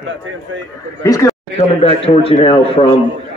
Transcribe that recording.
He's coming back towards you now from